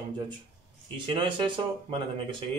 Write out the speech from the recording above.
Muchachos. Y si no es eso, van a tener que seguir.